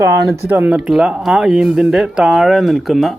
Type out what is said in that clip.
കാണിച്ചു തന്നിട്ടുള്ള ആ ഈന്തിന്റെ താഴെ നിൽക്കുന്ന